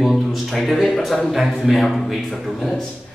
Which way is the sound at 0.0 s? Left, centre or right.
Centre.